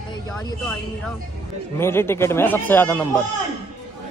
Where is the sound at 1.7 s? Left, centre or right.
Centre.